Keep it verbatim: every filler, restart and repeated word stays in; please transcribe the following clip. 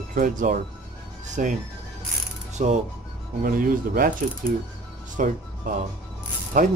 The treads are same. So I'm gonna use the ratchet to start uh, tightening.